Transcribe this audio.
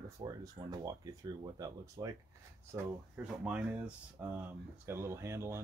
Before, I just wanted to walk you through what that looks like. So here's what mine is. It's got a little handle on.